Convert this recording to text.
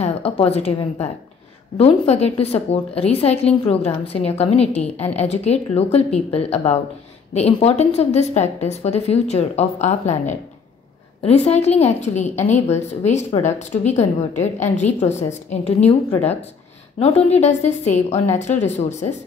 Have a positive impact. Don't forget to support recycling programs in your community and educate local people about the importance of this practice for the future of our planet. Recycling actually enables waste products to be converted and reprocessed into new products. Not only does this save on natural resources,